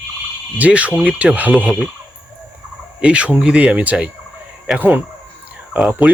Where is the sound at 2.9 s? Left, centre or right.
Centre.